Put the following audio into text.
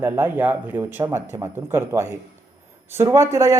या व्हिडिओच्या माध्यमातून करतो आहे. सुरुवातीला या